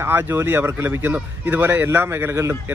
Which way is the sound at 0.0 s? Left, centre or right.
Right.